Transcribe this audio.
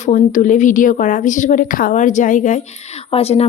Phone তুলে video করা, বিশেষ করে খাওয়ার জায়গায় অচেনা।